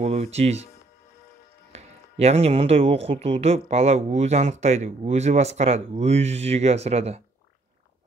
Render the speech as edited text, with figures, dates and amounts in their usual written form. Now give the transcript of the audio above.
Болуы тиіс. Яғни мұндай оқытуды бала өзі анықтайды, өзі басқарады, өзі жүзеге асырады.